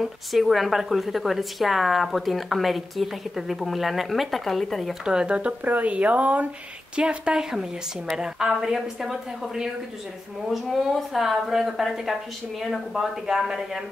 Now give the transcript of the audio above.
Σίγουρα αν παρακολουθείτε κορίτσια από την Αμερική θα έχετε δει που μιλάνε με τα καλύτερα για αυτό εδώ το προϊόν. Και αυτά είχαμε για σήμερα. Αύριο πιστεύω ότι θα έχω βρει λίγο και τους ρυθμούς μου. Θα βρω εδώ πέρα και κάποιο σημείο να κουμπάω την κάμερα για να μην